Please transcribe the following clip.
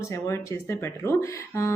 Avoid చేస్తే better.